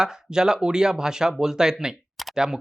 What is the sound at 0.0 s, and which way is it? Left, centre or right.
Speech, centre.